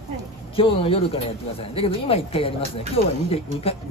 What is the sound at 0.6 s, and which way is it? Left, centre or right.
Speech, centre.